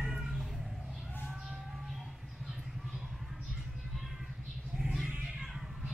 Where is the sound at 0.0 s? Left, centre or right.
Centre.